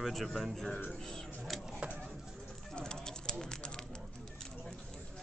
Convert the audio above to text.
Savage Avengers.